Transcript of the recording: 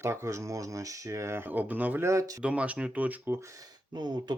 Також можна ще обновляти домашню точку. Ну, тобто.